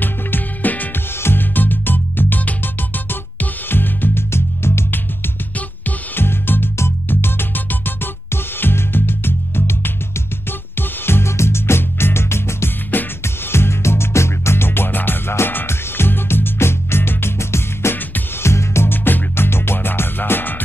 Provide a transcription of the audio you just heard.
Baby, that's what I like. Baby, that's what I like.